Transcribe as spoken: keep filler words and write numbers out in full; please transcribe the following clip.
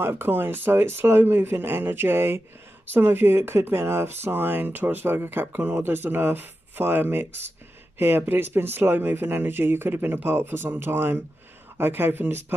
Of Coins. So it's slow moving energy. Some of you, it could be an earth sign, Taurus, Virgo, Capricorn, or there's an earth fire mix here, but it's been slow moving energy. You could have been apart for some time, okay, from this person.